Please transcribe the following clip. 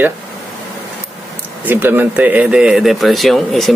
Simplemente es de presión y